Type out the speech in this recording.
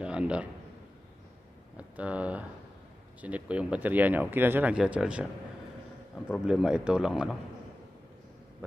Andar. At chinek ko yung baterya niya. Okay na siya, nagcha-charge siya. Ang problema ito lang ano.